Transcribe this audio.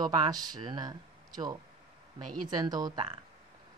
80呢，就每一针都打。